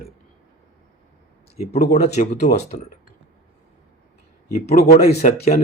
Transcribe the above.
ఇప్పుడు కూడా చెబుతూ వస్తున్నాడు. ఇప్పుడు కూడా ఈ సత్యాన్ని.